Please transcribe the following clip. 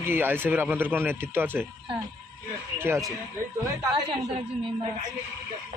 কি আইএসএফের আপনাদের কোনো নেতৃত্ব আছে? হ্যাঁ। কে আছে? আছে, আমাদের একজন মেম্বার আছে।